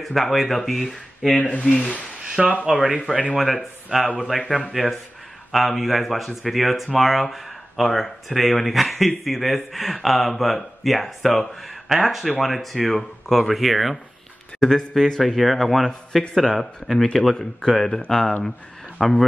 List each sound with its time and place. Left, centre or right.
0.0 s speech: centre
1.3 s speech: left
2.2 s speech: centre
3.3 s speech: centre
14.6 s speech: centre
17.4 s speech: centre